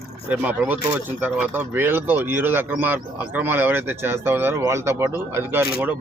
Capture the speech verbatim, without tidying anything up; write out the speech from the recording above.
రేపు మా ప్రభుత్వం వచ్చిన తర్వాత వీళ్ళతో ఈ రోజు అక్రమ అక్రమాలు ఎవరైతే చేస్తా ఉన్నారో వాళ్ళతో పాటు అధికారులు కూడా.